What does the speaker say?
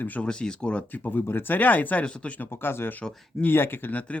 Що в Росії скоро типу вибори царя, і цар остаточно показує, що ніяких альтернатив.